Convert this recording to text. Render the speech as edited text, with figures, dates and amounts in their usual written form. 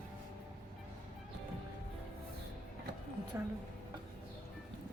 चालू.